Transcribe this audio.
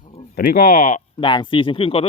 ตอนนี้ก็ด่าง4 เซนครึ่งก็เร